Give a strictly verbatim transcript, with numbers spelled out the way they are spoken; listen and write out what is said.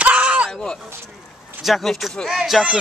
Alright, what? Jack of Jack of.